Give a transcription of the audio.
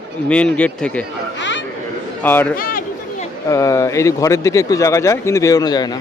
Main gate থেকে। আর এই ঘরের দিকে একটু জায়গা যায়, কিন্তু বেরোনো যায় না।